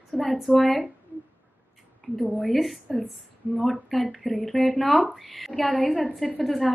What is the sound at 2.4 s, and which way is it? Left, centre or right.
Speech, centre.